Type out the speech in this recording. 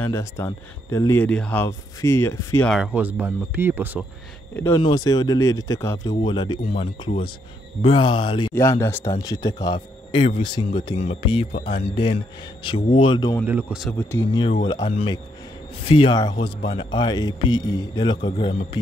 Understand? The lady have fi her husband, my people. So you done know seh the lady take off the whole of the woman clothes. Brawling. You understand? She take off every single thing, my people, and then she hold down the likkle 17-year-old and mek fi her husband RAPE the likkle girl, my people.